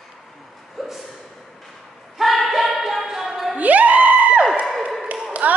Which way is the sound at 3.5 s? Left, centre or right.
Right.